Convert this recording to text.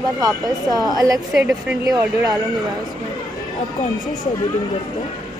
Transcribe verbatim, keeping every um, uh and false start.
बाद वापस अलग से डिफरेंटली ऑडियो डालूंगी मैं उसमें। आप कौन से एडिटिंग करते हो?